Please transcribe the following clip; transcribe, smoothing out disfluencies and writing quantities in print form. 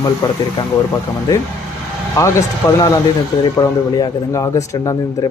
அமல்படுத்தியிருக்காங்க. ஒரு பக்கம் வந்து ஆகஸ்ட் 14ஆம் தேதி இந்த திரைப்படம் வந்து வெளியாகுதுங்க. ஆகஸ்ட் 2ஆம் தேதி இந்த